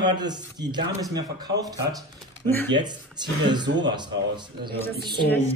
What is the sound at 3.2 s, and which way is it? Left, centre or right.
A man's voice, centre.